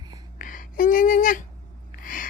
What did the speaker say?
Nya, nya, nya.